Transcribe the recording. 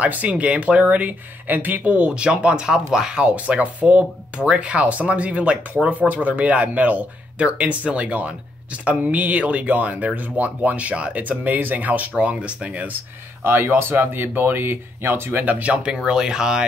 I've seen gameplay already, and people will jump on top of a house, like a full brick house, sometimes even like portaforts where they're made out of metal. They're instantly gone. Just immediately gone. They're just one shot. It's amazing how strong this thing is. You also have the ability, you know, to end up jumping really high.